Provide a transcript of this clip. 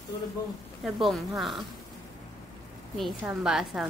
Lebong. Lebong, ha. Ni sambal asam.